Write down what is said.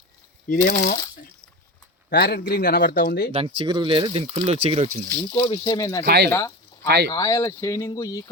ఇదేమో parrot green కనబడతా ఉంది. దానికి చిగురు లేదు, దీనికి ఫుల్ చిగురు వచ్చింది. ఇంకో విషయం ఏంటంటే కాయలు. ఇక్కడ ఆ కాయ. కాయల షైనింగ్ ఈ.